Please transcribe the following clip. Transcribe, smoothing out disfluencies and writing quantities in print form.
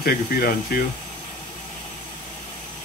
Take your feet out and chill.